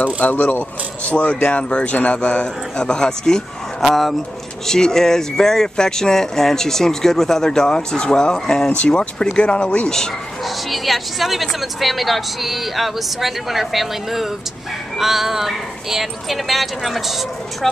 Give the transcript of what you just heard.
A little slowed down version of a husky. She is very affectionate and she seems good with other dogs as well, and she walks pretty good on a leash. She's definitely been someone's family dog. She was surrendered when her family moved, and we can't imagine how much trouble.